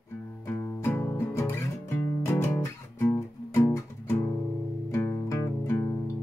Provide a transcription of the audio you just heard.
(no speech)